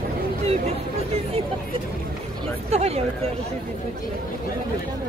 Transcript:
История у тебя в жизни случилась.